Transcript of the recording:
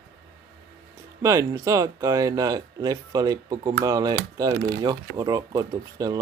Mä en saakaan enää leffalippu, kun mä olen käynyt jo rokotuksella.